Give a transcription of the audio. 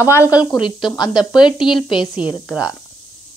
சவால்கள் குறித்தும் அந்த பேட்டியில் பேசியிருக்கிறார்.